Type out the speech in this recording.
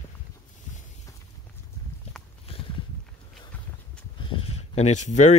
And it's very